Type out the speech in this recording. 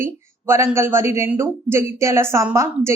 వరంగల్ వరి 2, జగిత్యాల సాంబా,